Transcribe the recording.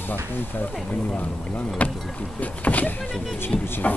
Batte un colpo ogni anno, ma l'anno detto che tutte, 500.